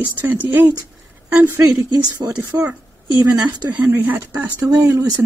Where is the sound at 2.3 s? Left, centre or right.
Right.